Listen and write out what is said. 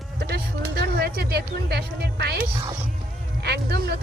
কতটা সুন্দর হয়েছে দেখুন বেসনের পায়েস, একদম নতুন।